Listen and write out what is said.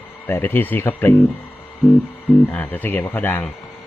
แตะไปที่สีครับเปลง จะสังเกตว่าเขาดัง